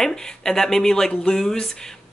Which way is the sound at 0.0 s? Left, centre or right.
Centre.